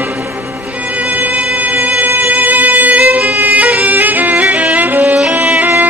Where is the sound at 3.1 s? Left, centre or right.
Right.